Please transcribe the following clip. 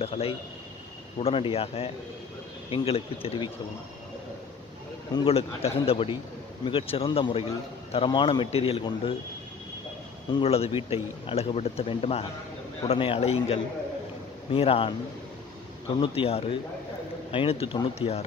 களை உடனடியாக எங்களுக்கு தெரிவிக்கவும். உங்களுக்கு தகுந்தபடி மிகச்சிறந்த முறையில் தரமான மெட்டீரியல் கொண்டு உங்களது வீட்டை அழகுபடுத்த வேண்டுமா? உடனே அழையுங்கள். மீரான் 96 596.